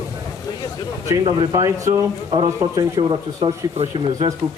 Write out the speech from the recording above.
Dzień dobry Państwu. O rozpoczęcie uroczystości prosimy zespół.